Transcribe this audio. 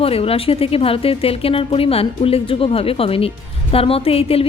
পরেও রাশিয়া থেকে ভারতের তেল কেনার পরিমাণ উল্লেখযোগ্যভাবে কমেনি। তার মতে, এই তেল